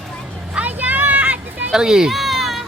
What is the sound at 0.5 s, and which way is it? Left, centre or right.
Vehicle, right.